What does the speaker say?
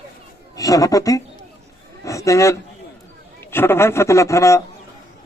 সভাপতি, স্নেহের ছোট ভাই ফতুল্লা থানা।